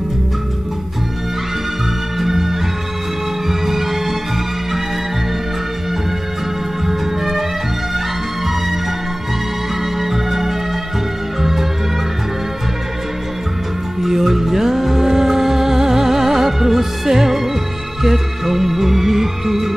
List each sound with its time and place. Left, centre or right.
2.1 s music: centre
6.9 s music: centre
10.0 s music: centre
14.0 s music: centre